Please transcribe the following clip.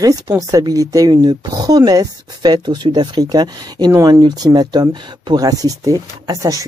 Responsabilité, une promesse faite aux Sud-Africains et non un ultimatum pour assister à sa chute.